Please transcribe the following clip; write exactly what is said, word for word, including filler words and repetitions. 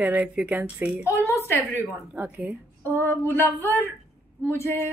If you can say. Almost everyone. Okay. Munawwar मुझे।